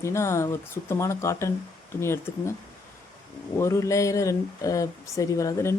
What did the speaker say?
பார்த்தீங்கன்னா ஒரு சுத்தமான காட்டன் துணி எடுத்துக்கோங்க. ஒரு லேயரு சரி வராது. ரெண்டு.